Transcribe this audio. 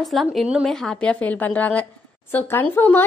இன்னுமே ஹாப்பியாக ஃபீல் பண்ணுறாங்க. ஸோ கன்ஃபார்மாக.